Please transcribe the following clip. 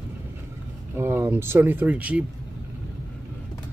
73 Jeep.